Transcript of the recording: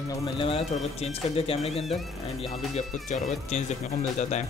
को मिलने वाला है। थोड़ा बहुत चेंज कर दिया कैमरे के अंदर एंड यहाँ पे भी आपको थोड़ा बहुत चेंज देखने को मिल जाता है।